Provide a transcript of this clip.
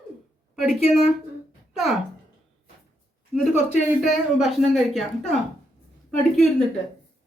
പഠിക്കുന്ന കേട്ടോ. എന്നിട്ട് കുറച്ച് കഴിഞ്ഞിട്ട് ഭക്ഷണം കഴിക്കാം കേട്ടോ. പഠിക്കുമിരുന്നിട്ട്.